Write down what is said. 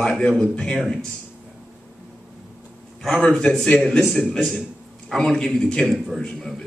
Lot there with parents. Proverbs that said, listen, listen, I'm going to give you the Kenneth version of it.